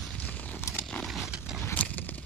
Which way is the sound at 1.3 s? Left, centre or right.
Centre.